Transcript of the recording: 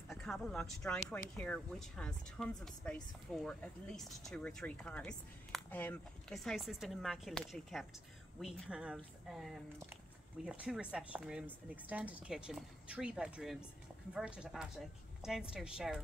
A cobble locked driveway here, which has tons of space for at least 2 or 3 cars. This house has been immaculately kept. We have 2 reception rooms, an extended kitchen, 3 bedrooms, converted attic, downstairs shower.